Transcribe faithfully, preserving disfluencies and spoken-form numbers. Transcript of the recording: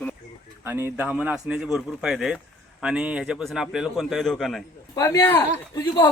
आणि धामण असण्याचे भरपूर फायदे आहेत आणि ह्याच्यापासून आपल्याला कोणताही धोका नाही. पम्या, तुझी.